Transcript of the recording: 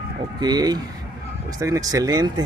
Ok, pues está en excelente.